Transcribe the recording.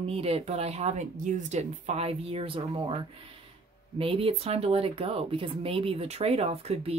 Need it, but I haven't used it in 5 years or more. Maybe it's time to let it go, because maybe the trade-off could be